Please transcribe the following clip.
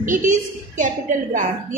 It is capital grant.